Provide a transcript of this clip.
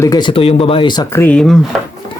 Guys, ito yung babae sa cream.